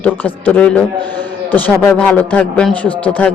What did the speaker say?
দরখাস্ত রইল। তো সবাই ভালো থাকবেন, সুস্থ থাকবেন।